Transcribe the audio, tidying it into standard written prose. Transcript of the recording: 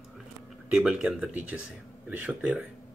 Table के अंदर नीचे से रिश्वत ले रहा है।